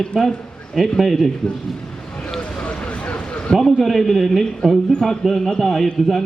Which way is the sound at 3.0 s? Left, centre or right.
Left.